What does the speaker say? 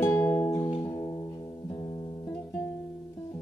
(no speech)